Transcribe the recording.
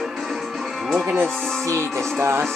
We're gonna see the stars.